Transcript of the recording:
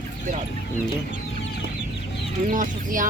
Gira. No, eso se llama.